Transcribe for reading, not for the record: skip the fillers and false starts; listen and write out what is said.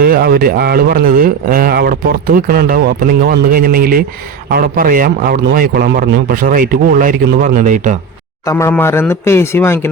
ആള് പറഞ്ഞത് അവിടെ പുറത്ത് വിൽക്കണുണ്ടാവും, അപ്പോൾ നിങ്ങൾ വന്നു കഴിഞ്ഞിട്ടുണ്ടെങ്കിൽ അവിടെ പറയാം, അവിടുന്ന് വാങ്ങിക്കോളാൻ പറഞ്ഞു. പക്ഷേ റേറ്റ് കൂടുതലായിരിക്കും എന്ന് പറഞ്ഞതായിട്ടാ. തമിഴന്മാരെന്ന് പേശി വാങ്ങിക്കുന്ന.